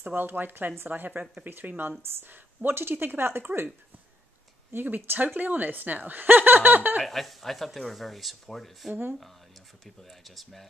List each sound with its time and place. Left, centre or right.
0.0 s speech: right
4.7 s speech: right
7.0 s speech: centre